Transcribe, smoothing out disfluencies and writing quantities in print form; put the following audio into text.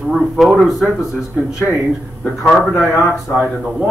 Through photosynthesis can change the carbon dioxide in the